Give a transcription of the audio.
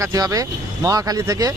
কাছাকাছি হবে মহাখালী থেকে।